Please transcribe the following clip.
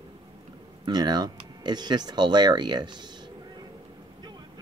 You know, it's just hilarious.